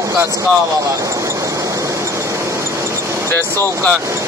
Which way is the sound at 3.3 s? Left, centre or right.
Left.